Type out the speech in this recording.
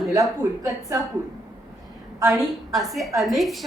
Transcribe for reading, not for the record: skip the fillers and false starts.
पूल, कच्चा पूल आणि असे अनेक.